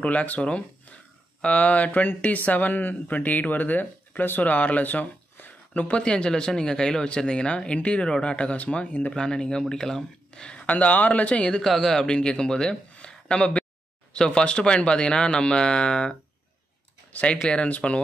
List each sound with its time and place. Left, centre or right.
0.0 s speech: left
4.8 s a sound: left
5.9 s speech: left
10.7 s speech: left
11.4 s speech: left
12.9 s a sound: left
14.1 s speech: left